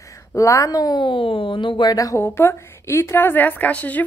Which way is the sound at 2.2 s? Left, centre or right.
Left.